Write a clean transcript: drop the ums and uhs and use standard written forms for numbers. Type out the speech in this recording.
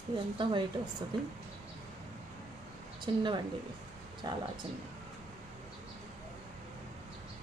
ఇదంతా వైట్ వస్తుంది. చిన్నవండి ఇవి, చాలా చిన్న.